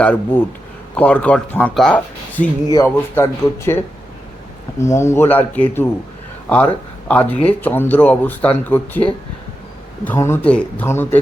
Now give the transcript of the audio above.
আর বুধ। কর্কট ফাঁকা, সিংহে অবস্থান করছে মঙ্গল আর কেতু। আর আজকে চন্দ্র অবস্থান করছে ধনুতে। ধনুতে।